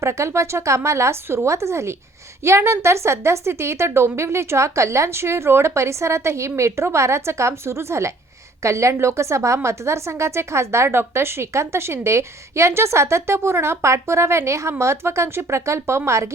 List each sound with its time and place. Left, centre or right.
0.0 s a woman's voice: right